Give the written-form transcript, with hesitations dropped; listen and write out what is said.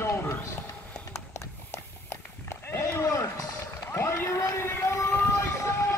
Shoulders. A-Works, are you ready to go racing?